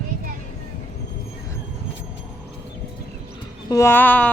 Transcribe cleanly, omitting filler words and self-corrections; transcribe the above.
Wow.